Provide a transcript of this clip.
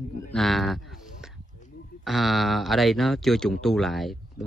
Ở đây nó chưa trùng tu lại.